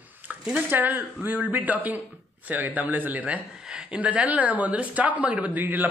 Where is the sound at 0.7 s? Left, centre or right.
Right.